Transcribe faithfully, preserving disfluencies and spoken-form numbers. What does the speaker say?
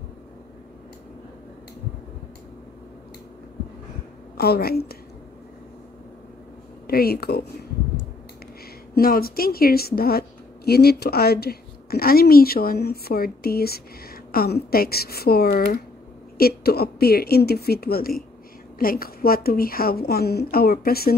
All right, there you go. Now the thing here is that you need to add an animation for this, um, text for it to appear individually, like what we have on our present.